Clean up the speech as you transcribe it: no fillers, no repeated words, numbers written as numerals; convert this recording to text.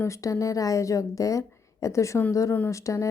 অনুষ্ঠানের আয়োজকদের এত সুন্দর অনুষ্ঠানের।